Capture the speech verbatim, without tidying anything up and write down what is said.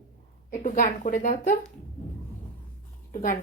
একটু গান করে দাও তো, একটু গান।